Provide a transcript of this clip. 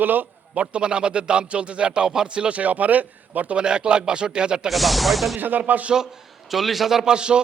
বর্তমানে আমাদের দাম চলতেছে, একটা অফার ছিল, সেই অফারে বর্তমানে 1,62,000 টাকা দাম। 45,500, 40,500।